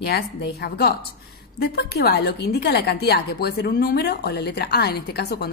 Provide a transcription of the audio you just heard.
Yes, they have got. Después, ¿qué va? Lo que indica la cantidad, que puede ser un número o la letra A, en este caso cuando